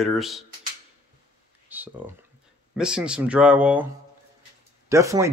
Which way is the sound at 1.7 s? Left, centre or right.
Centre.